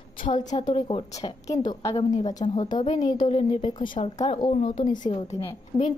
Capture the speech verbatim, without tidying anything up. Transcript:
ছলচাতুরি করছে, কিন্তু আগামী নির্বাচন হতে হবে নির্দলীয় নিরপেক্ষ সরকার ও নতুন ইসির অধীনে। বিএনপি।